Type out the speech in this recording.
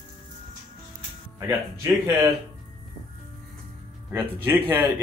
I got the jig head. I got the jig head.